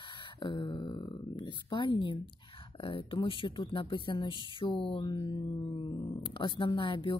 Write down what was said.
спальні, тому що тут написано, що основна.